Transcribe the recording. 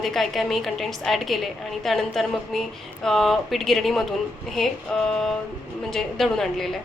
काय काय मी contents add केले आणि त्यानंतर मग मी पीठगिरणीमधून हे म्हणजे दळून आणलेलं आहे.